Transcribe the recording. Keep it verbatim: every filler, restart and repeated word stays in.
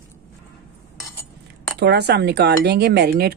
थोड़ा सा हम निकाल लेंगे मैरिनेट।